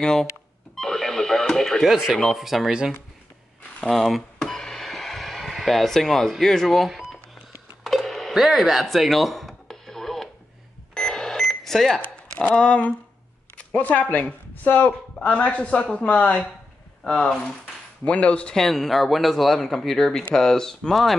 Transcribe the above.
Signal. Good signal for some reason. Bad signal as usual. Very bad signal. So yeah, what's happening? So I'm actually stuck with my Windows 10 or Windows 11 computer because my